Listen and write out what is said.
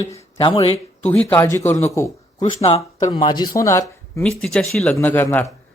त्यामुळे तूही काळजी करू नको. कृष्णा तर माझीच होणार, मीच तिच्याशी लग्न करणार.